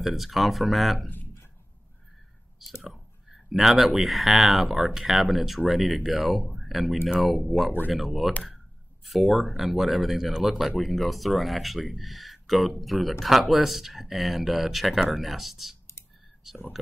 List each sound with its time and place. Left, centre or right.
0.0 s speech: centre
1.0 s a sound: left
2.8 s speech: centre